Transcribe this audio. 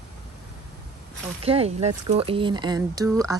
Okay, let's go in and do a